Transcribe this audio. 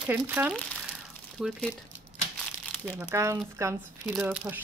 Kenn kann. Toolkit. Hier haben wir ganz, ganz viele verschiedene.